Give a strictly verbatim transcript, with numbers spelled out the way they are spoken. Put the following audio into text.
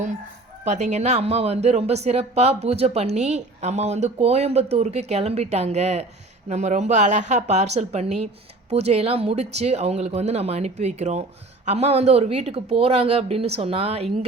பார்த்தீங்கன்னா அம்மா வந்து ரொம்ப சிறப்பாக பூஜை பண்ணி அம்மா வந்து கோயம்புத்தூருக்கு கிளம்பிட்டாங்க. நம்ம ரொம்ப அழகாக பார்சல் பண்ணி பூஜையெல்லாம் முடித்து அவங்களுக்கு வந்து நம்ம அனுப்பி வைக்கிறோம். அம்மா வந்து ஒரு வீட்டுக்கு போகிறாங்க அப்படின்னு சொன்னால் இங்கே.